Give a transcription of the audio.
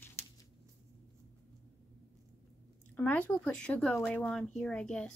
I might as well put Suga away while I'm here, I guess.